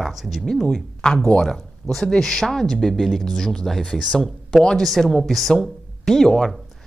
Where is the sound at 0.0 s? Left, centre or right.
Centre.